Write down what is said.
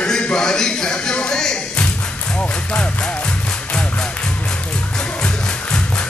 Everybody clap your hands. Oh, it's not a bat. It's not a bat. It's just a case. Come on, y'all.